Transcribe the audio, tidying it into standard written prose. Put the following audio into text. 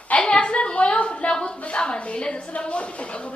እኔ አስለን ሙያው ፍላጎት በጣም አለ። ለዚህ ስለምወድ የፀጉር።